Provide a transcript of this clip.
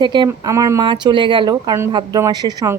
থেকে আমার মা চলে গেল, কারণ ভাদ্র মাসের।